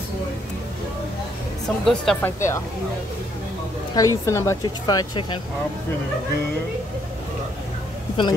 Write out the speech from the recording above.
Some good stuff right there. How are you feeling about your fried chicken? I'm feeling good. You feeling